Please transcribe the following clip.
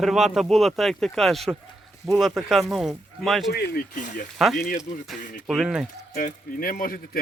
Гривата була, так як ти кажеш, що була така, ну, майже Він повільний кінь є. А? Він є дуже повільний кінь. Повільний. І не може дитина.